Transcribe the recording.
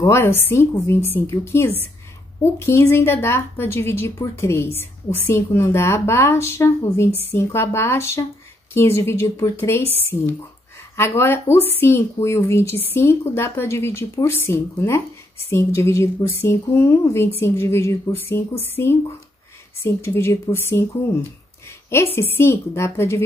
Agora, o 5, o 25 e o 15. O 15 ainda dá para dividir por 3. O 5 não dá, abaixa, o 25 abaixa, 15 dividido por 3, 5. Agora, o 5 e o 25 dá para dividir por 5, né? 5 dividido por 5, 1. 25 dividido por 5, 5. 5 dividido por 5, 1. Esse 5 dá para dividir.